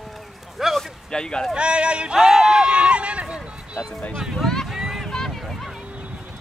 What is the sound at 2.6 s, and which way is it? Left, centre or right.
Run, right.